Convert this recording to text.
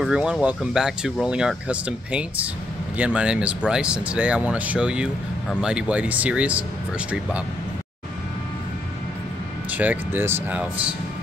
Everyone, welcome back to Rolling Art Custom Paint. Again, my name is Bryce, and today I want to show you our Mighty Whitey series for Street Bob. Check this out.